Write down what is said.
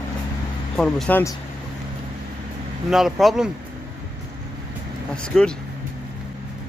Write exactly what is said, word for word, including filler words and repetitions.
hundred percent. Not a problem. That's good.